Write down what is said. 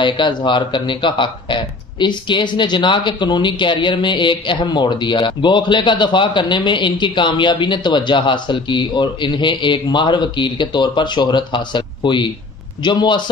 का इजहार करने का हक है। इस केस ने जिन्ना के कानूनी कैरियर में एक अहम मोड़ दिया। गोखले का दफा करने में इनकी कामयाबी ने तवज्जो हासिल की और इन्हें एक माहिर वकील के तौर पर शोहरत हासिल हुई, जो।